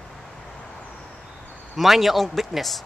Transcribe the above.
Mind your own business.